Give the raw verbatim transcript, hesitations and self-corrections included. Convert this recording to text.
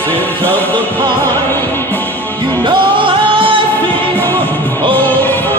Scent of the pine, you know how I feel. Oh.